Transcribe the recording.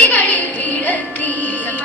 വിടർത്തി.